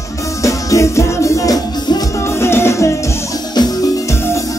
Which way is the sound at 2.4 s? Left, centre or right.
Left.